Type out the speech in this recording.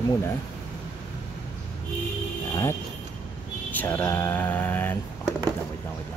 Muna. At charan. Okay, wait lang, wait lang, wait lang.